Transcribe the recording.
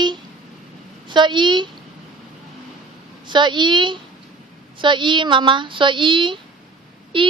说一，说一，说一，妈妈说一，一。